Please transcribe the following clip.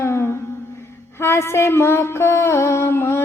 हासे मख.